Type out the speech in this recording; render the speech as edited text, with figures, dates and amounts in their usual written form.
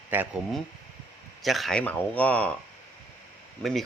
แต่ผม จะขายเหมาก็ ไม่มี